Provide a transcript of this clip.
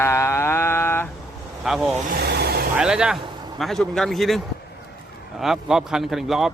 ครับผม ไปแล้วจ้ามาให้ชมกันอีกทีนึง นะครับรอบคันกันอีกรอบ